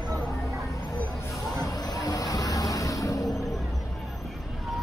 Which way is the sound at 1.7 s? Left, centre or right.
Left.